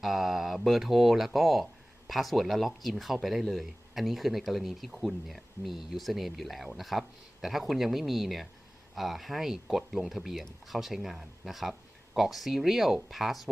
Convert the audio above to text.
เบอร์โทรแล้วก็ password และล็อกอินเข้าไปได้เลย อันนี้คือในกรณีที่คุณเนี่ยมี username อยู่แล้วนะครับ แต่ถ้าคุณยังไม่มีเนี่ย ให้กดลงทะเบียนเข้าใช้งานนะครับ กรอก serial password.